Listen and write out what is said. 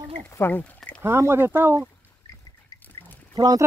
Phang ham oi be tau. Chalong.